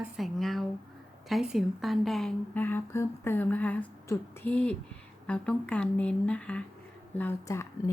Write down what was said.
แสงเงาใช้สีน้ำตาลแดงนะคะ เพิ่มเติมนะคะ จุดที่เราต้องการเน้นนะคะ เราจะเ